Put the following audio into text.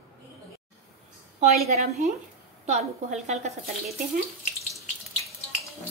Oil गरम है तो आलू को हल्का हल्का सा तल लेते हैं।